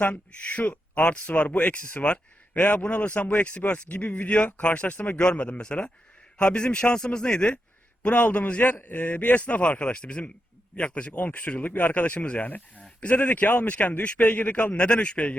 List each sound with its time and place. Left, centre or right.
0.0 s a man's voice: left
1.2 s a man's voice: left
14.5 s a man's voice: left